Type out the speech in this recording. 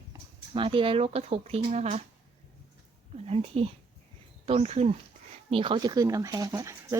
มาทีไรรกก็ถกทิ้งนะคะ อันนั้นที่ ต้นขึ้น นี่เขาจะขึ้นกำแพงละ